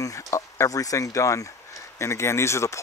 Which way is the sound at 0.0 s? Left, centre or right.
Left.